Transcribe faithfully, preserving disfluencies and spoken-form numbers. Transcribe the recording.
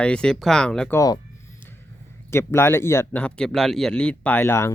เซฟข้างแล้วก็ เก็บรายละเอียดนะครับ เก็บรายละเอียดรีดปลายราง